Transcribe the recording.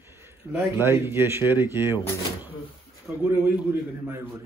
لائک یې کې، شیر یې کې. او ته ګورې وایي ګورې کنه ما یې ګورې.